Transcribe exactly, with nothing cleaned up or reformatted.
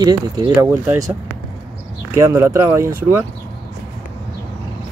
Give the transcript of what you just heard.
De que dé la vuelta esa, quedando la traba ahí en su lugar.